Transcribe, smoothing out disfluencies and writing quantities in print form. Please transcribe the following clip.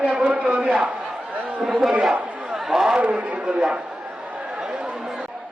கோர்ட்ல வந்தியா? சூப்பரியா, மாடு வெட்டி விட்டதியா.